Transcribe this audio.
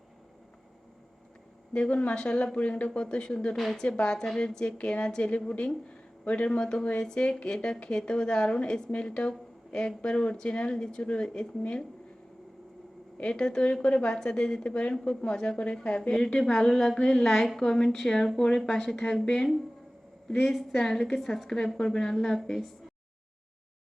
দেখুন মাশাআল্লাহ পুডিংটা কত সুন্দর হয়েছে। বাজারের যে কেনা জেলি পুডিং ওইটার মতো হয়েছে। এটা খেতেও দারুণ, স্মেলটাও একবার অরিজিনাল লিচুর স্মেল। এটা তৈরি করে বাচ্চাদের দিতে পারেন, খুব মজা করে খাবে। ভিডিওটি ভালো লাগলে like, comment, share করে পাশে থাকবেন। প্লিজ চ্যানেলকে সাবস্ক্রাইব করবেন। আল্লাহ হাফেজ।